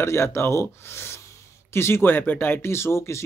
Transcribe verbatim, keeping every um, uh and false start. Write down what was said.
जाता हो, किसी को हेपेटाइटिस हो, किसी।